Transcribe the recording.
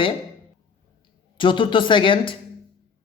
চতুর্থ সেকেন্ড।